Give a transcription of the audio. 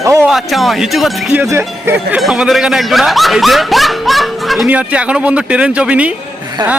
ও আচ্ছা, হিচু করতে গিয়েছে আমাদের এখানে একজনা। এই যে ইনি হচ্ছে এখনো পর্যন্ত ট্রেন চপিনি। হ্যাঁ।